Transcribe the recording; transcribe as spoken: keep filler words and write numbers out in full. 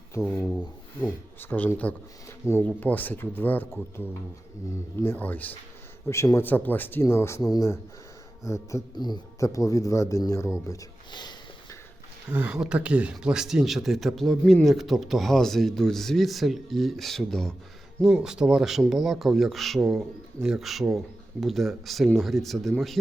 То, ну, скажімо так, воно лупасить у дверку, то м, не айс. В общем, оця пластина основне е, те- ну, тепловідведення робить. Е, Отакий пластинчатий теплообмінник, тобто гази йдуть звідсиль і сюди. Ну, з товаришем балакав, якщо, якщо буде сильно грітися димохід,